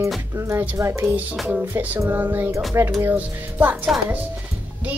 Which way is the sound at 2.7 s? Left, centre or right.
Right.